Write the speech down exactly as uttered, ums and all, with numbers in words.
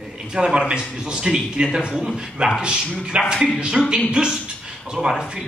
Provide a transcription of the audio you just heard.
Egentlig hadde jeg bare mest lyst til å skrike i telefonen. Hun er ikke sjuk, hun er fyllesjuk, din dust! Altså, å være.